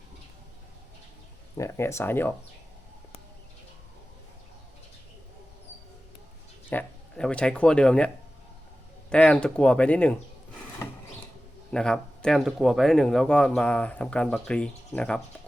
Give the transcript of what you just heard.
เนี่ยแงะสายนี้ออก เนี่ยแล้วก็ใช้ขั้วเดิมเนี่ย แต้มตะกั่วไปนิดหนึ่ง นะครับ แต้มตะกั่วไปนิดหนึ่งแล้วก็มาทำการบักกรีนะครับ